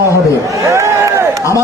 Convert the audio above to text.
হবে।